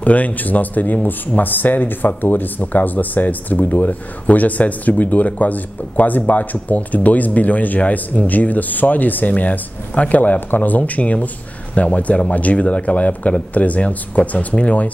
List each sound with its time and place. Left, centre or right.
0.0 s speech: left